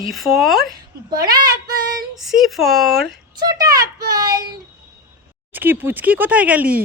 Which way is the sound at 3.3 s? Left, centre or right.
Centre.